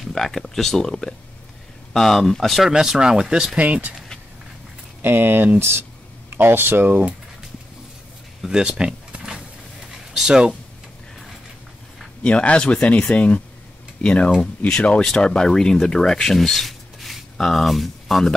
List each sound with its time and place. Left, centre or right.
0.0 s speech: centre
3.6 s speech: right
5.0 s speech: right
5.6 s speech: right
8.4 s speech: centre
10.1 s speech: centre
12.2 s speech: centre